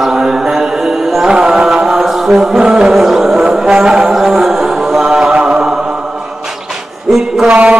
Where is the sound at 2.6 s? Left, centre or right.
Centre.